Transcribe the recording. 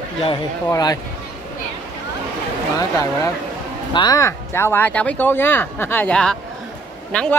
Giờ thì khô rồi. Quá trời rồi đó. Bà, chào bà, chào mấy cô nha. Dạ. Nắng quá.